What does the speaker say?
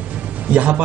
යහපත්.